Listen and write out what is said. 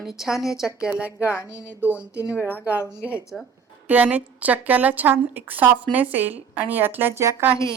आणि छान या चक्क्याला गाळणीने 2-3 वेळा गाळून घ्यायचं. याने चक्क्याला छान एक सॉफ्टनेस येईल आणि यातल्या ज्या काही.